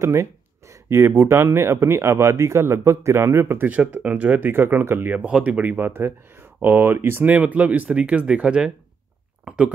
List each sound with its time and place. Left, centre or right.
0.0 s speech: right
3.6 s speech: right
4.5 s speech: right
5.2 s speech: right
7.2 s speech: right